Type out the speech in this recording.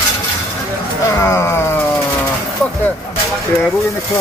Ah, fucker. Yeah, we're going to